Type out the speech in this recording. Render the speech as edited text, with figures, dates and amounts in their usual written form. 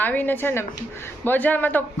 આવીને છે ને બજારમાં તો.